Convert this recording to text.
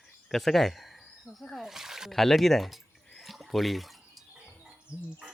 कसं काय? कसं काय? खाल्लं की नाही पोळी?